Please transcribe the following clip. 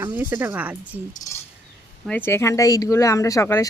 আমিও সেটা ভাবছি। হয়েছে এখানটা ইটগুলো আমরা সকালে।